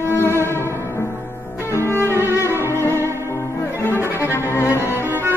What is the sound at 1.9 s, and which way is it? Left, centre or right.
Cello, left.